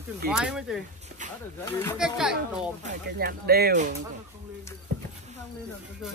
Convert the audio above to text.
Cái chạy cái nhặt đều.